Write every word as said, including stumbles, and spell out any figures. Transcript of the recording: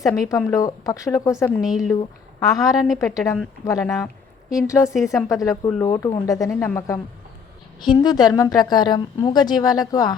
సమీపంలో పక్షుల కోసం నీళ్లు, ఆహారాన్ని పెట్టడం వలన ఇంట్లో సిరి సంపదలకు లోటు ఉండదని నమ్మకం. హిందూ ధర్మం ప్రకారం మూగజీవాలకు.